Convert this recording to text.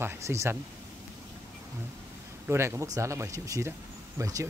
Phải xinh xắn. Đôi này có mức giá là 7,9 triệu ạ. 7 triệu.